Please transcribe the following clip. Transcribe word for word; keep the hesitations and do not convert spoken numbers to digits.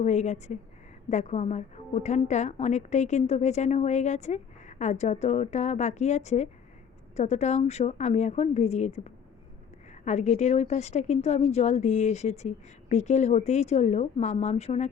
হয়ে গেছে। দেখো আমার উঠানটা অনেকটাই কিন্তু ভেজানো হয়ে গেছে, আর যতটা বাকি আছে ততটা অংশ আমি এখন ভিজিয়ে দেব। আর গেটের ওই পাশটা কিন্তু আমি জল দিয়ে এসেছি। বিকেল হতেই চললো, মাম্মাম সোনা।